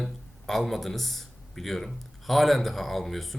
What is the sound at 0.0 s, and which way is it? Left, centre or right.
Speech, centre.